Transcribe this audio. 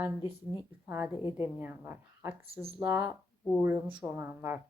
Kendisini ifade edemeyen var. Haksızlığa uğramış olan var.